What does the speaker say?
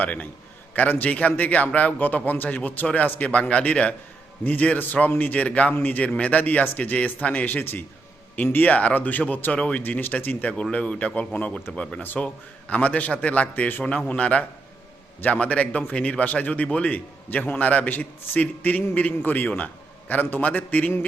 পারে নাই। কারণ যেখান থেকে আমরা গত 50 বছরে আজকে বাঙালিরা নিজের শ্রম, নিজের গাম, নিজের মেধা দিয়ে আজকে যে স্থানে এসেছি, ইন্ডিয়া আরও 200 বছরও ওই জিনিসটা চিন্তা করলে ওইটা কল্পনা করতে পারবে না। সো আমাদের সাথে লাগতে এসো না হোনারা, যে আমাদের একদম ফেনীর ভাষায় যদি বলি যে হোনারা বেশি তিরিং বিরিং করিও না, কারণ তোমাদের তিরিং।